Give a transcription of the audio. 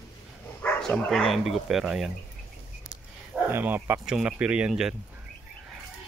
Sample na Indigofera yan. Ayan, mga pakchong na piriyan dyan.